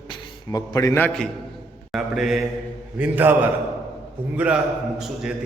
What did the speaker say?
મગફળી નાખી આપણે વિંધાવાળા ભૂંગળા મૂકશું, જેથી.